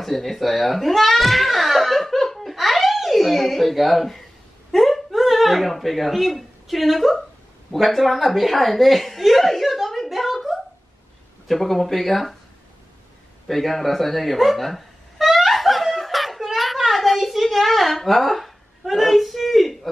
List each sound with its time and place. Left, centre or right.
0.0 s a sound: centre
4.7 s wail: centre
5.1 s a woman's voice: centre
10.0 s a sound: centre
11.4 s speech: centre
13.5 s cat: centre